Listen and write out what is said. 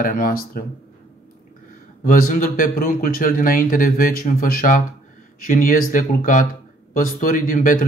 Noastră. Văzându-l pe pruncul cel dinainte de veci înfășat și în iesle culcat, păstorii din Betleem.